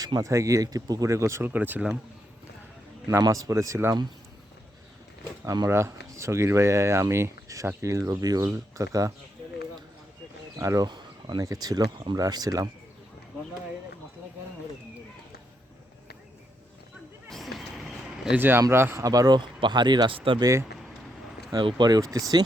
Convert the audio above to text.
মাথায় গিয়ে একটি পুকুরে গোসল করেছিলাম, নামাজ পড়েছিলাম। আমরা সগির ভাইয়া, আমি, শাকিল, রবিউল কাকা, আরও অনেকে ছিল, আমরা আসছিলাম। এই যে আমরা আবারও পাহাড়ি রাস্তা বেয়ে উপরে উঠতেছি।